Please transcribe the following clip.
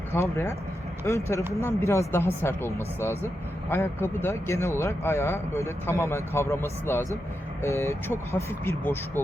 Kavrayan ön tarafından biraz daha sert olması lazım. Ayakkabı da genel olarak ayağı böyle tamamen kavraması lazım. Çok hafif bir boşluk.